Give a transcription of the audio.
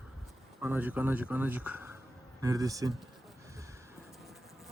Anacık anacık anacık. Neredesin?